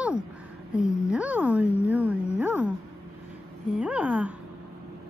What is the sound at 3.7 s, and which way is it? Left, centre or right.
Speech, centre.